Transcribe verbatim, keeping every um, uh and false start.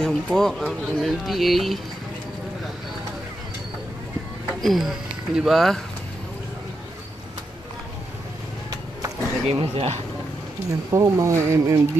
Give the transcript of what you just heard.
Ayan po ang M M D A. Di ba? Lagay mo siya. Ayan po mga M M D.